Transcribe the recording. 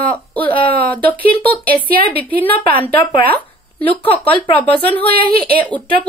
দক্ষিণ পূব এছিয়াৰ বিভিন্ন প্ৰান্তৰ পৰা লোকসকল প্ৰব্ৰজন হৈ আহি এই উত্তৰ।